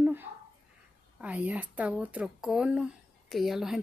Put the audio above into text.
Allá está otro cono que ya los